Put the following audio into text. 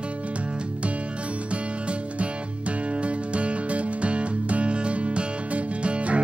(no speech)